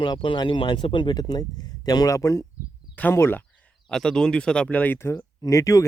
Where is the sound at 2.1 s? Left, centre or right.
Left.